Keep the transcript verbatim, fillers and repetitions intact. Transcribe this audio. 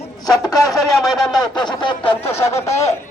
Sapkal sir या मैदानाला उपस्थित आहेत, त्यांचं स्वागत आहे.